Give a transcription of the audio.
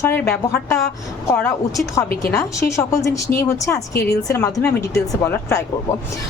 সারের ব্যবহারটা করা উচিত হবে কিনা, সেই সকল জিনিস নিয়ে হচ্ছে আজকে রিলসের মাধ্যমে আমি ডিটেলসে বলার ট্রাই করব।